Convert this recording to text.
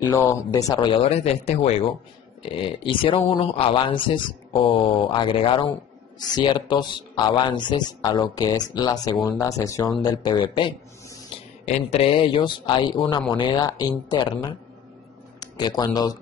Los desarrolladores de este juego hicieron unos avances o agregaron ciertos avances a lo que es la segunda sesión del PvP. Entre ellos hay una moneda interna que cuando